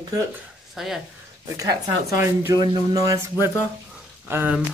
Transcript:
Cook. So yeah, the cat's outside enjoying the nice weather.